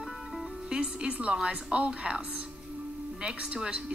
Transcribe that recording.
This is Lai's old house. Next to it.